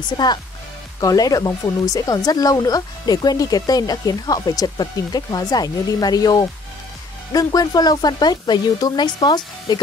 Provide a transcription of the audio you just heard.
Xếp hạng. Có lẽ đội bóng phố núi sẽ còn rất lâu nữa để quên đi cái tên đã khiến họ phải chật vật tìm cách hóa giải như Di Mario. Đừng quên follow fanpage và YouTube Nextsports để.